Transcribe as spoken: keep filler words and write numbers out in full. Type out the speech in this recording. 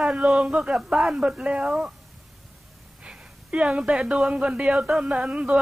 โรงก็กลับบ้านหมดแล้ว ยังแต่ดวงคนเดียวเท่านั้นดวง